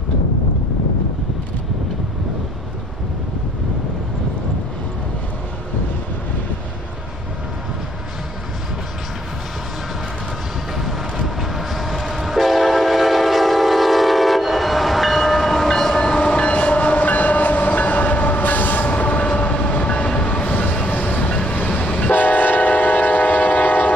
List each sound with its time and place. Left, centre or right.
10.8 s train: centre
16.2 s train: left
20.2 s vehicle: left